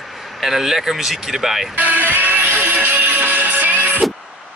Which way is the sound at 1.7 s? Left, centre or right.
Right.